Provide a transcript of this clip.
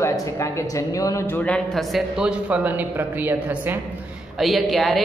વાત છે, કારણ કે જન્યુઓનું જોડાણ થશે તો જ ફલનની પ્રક્રિયા થશે. અહીંયા ક્યારે